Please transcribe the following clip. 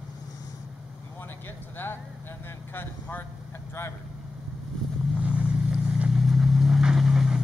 You want to get to that and then cut it hard driver.